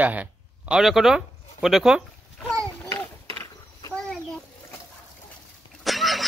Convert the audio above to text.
है। और देखो तो, वो देखो।